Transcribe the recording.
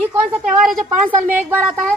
ये कौन सा त्योहार है जो 5 साल में एक बार आता है?